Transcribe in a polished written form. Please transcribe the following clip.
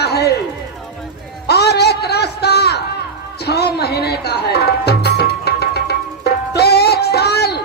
है और एक रास्ता 6 महीने का है। तो एक साल।